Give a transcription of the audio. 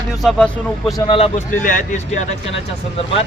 दिवसापासून उपोषणाला बसलेले आहेत ST आरक्षणाच्या संदर्भात.